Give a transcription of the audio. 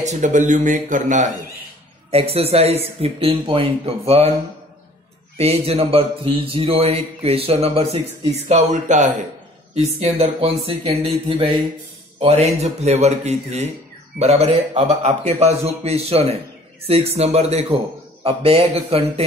HW में करना है। Exercise 15.1 page number 308 question number 6, इसका उल्टा है। इसके अंदर कौन सी कैंडी थी भाई? ऑरेंज फ्लेवर की थी, बराबर है। अब आपके पास जो क्वेश्चन है 6 नंबर देखो, a bag contain.